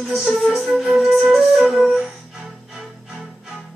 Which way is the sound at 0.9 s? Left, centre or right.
Centre.